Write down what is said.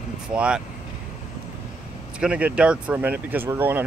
Flat. It's gonna get dark for a minute because we're going on